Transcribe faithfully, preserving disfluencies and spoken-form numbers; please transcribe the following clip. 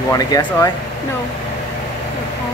You want to guess, Oi? No.